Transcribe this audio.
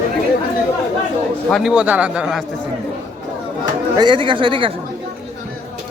হ্যাঁ নিবো, দাঁড়ান দাঁড়ান, আসতেছি। এদিকে আসো, এদিকে আসো।